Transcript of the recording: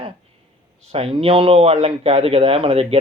సైన్యంలో వాళ్ళం కాదు కదా మన దగ్గర.